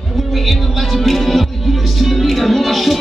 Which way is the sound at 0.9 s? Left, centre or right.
Centre.